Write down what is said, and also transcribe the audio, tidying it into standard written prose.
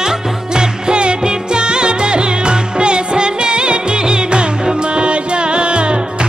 لٹھے دی چادر اتے سلیٹی رنگ ماہیا۔